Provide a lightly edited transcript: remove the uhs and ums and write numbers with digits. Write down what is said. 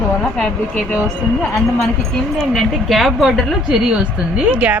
డోలా fabric అయితే వస్తుంది. And మనకి కింద ఏంటంటే గ్యాప్ బార్డర్ లో జరీ వస్తుంది. గ్యాప్.